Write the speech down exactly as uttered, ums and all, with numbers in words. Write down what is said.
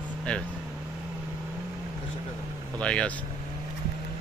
Evet. Teşekkür ederim. Kolay gelsin.